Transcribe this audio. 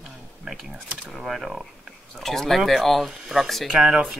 Making a statical override of the Just like the old proxy. Kind of,